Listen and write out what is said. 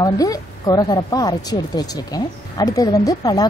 வந்து கொரகரப்பாக அரைச்சி எடுத்து வச்சுருக்கேன். அடுத்தது வந்து பலா.